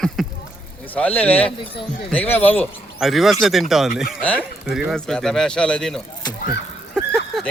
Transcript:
నీ సార్లేవే, దిగవే బాబు. అది రివర్స్ లో తింటా ఉంది. ఆ? రివర్స్ లో. వేషాలు అది నువ్వు.